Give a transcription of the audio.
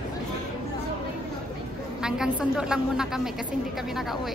Hanggang sundo lang muna kami kasi hindi kami nakauwi.